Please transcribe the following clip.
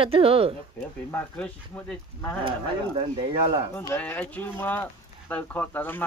Từ. Bị mà cứ chỉ mua đi mà. Lúc đấy để ra là. Lúc đấy ai chứ mà.